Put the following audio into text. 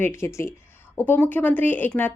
भेट घेतली. उपमुख्यमंत्री एकनाथ.